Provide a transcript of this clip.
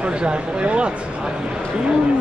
For example, Eilat.